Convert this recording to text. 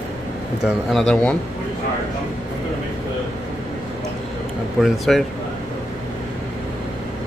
Then another one I put inside.